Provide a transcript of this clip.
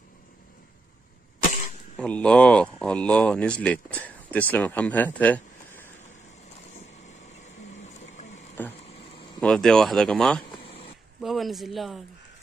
الله الله، نزلت. تسلم يا محمد. هات ها. نوقف دقيقة واحدة يا جماعة. بابا نزل لها.